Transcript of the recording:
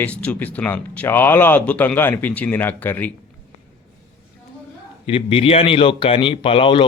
చేసి చూపిస్తున్నాను. చాలా అద్భుతంగా అనిపించింది నాకు కర్రీ. ఇది బిర్యానీలో కానీ పలావ్లో.